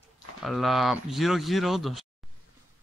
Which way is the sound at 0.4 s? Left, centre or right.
Centre.